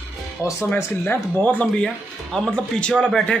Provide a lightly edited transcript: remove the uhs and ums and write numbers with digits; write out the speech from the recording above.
Awesome है, इसकी length बहुत लंबी है। आप मतलब पीछे वाला बैठे।